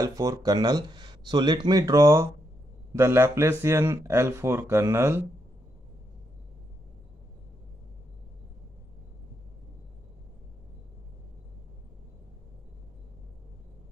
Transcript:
L4 kernel. So let me draw the Laplacian L4 kernel.